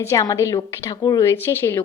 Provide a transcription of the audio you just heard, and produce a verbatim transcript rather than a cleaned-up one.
যে আমাদের লক্ষ্মী ঠাকুর রয়েছে, সেই।